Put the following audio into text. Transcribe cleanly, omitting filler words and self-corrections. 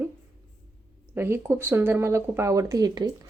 ही खूप सुंदर, मला खूप आवडते ही ट्रिक.